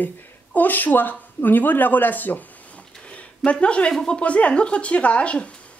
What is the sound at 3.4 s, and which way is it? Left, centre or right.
Speech, centre.